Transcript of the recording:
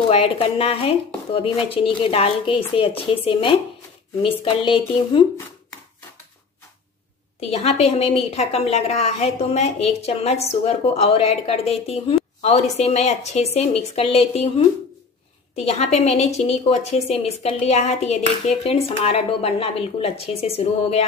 Add करना है। तो अभी मैं चीनी के डाल के इसे अच्छे से मैं मिक्स कर लेती हूँ। तो यहाँ पे हमें मीठा कम लग रहा है तो मैं 1 चम्मच शुगर को और ऐड कर देती हूँ और इसे मैं अच्छे से मिक्स कर लेती हूँ। तो यहाँ पे मैंने चीनी को अच्छे से मिक्स कर लिया है। तो ये देखिए फ्रेंड्स, हमारा डो बनना बिल्कुल अच्छे से शुरू हो गया।